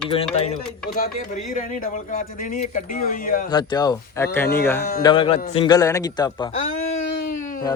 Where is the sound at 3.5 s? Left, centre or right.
Centre.